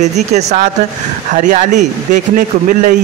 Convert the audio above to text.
तेजी के साथ हरियाली देखने को मिल रही।